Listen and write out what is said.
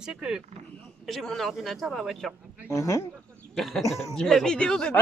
Tu sais que j'ai mon ordinateur dans la voiture. La vidéo bébé.